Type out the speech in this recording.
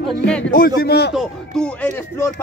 Con negro. Última. Loquito, tú eres flor.